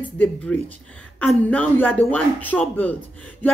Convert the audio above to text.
The bridge. And now you are the one troubled. You